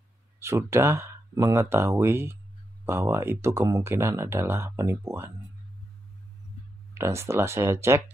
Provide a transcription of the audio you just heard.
sudah mengetahui bahwa itu kemungkinan adalah penipuan. Dan setelah saya cek,